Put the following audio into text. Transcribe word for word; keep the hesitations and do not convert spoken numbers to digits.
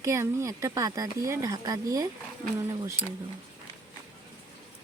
আমি একটা পাতা দিয়ে ঢাকা দিয়ে উনুনে বসিয়ে দেবো।